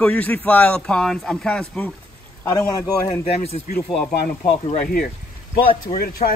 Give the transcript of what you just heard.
Usually fly out of the ponds. I'm kind of spooked. I don't want to go ahead and damage this beautiful albino Pauper right here. But we're gonna try.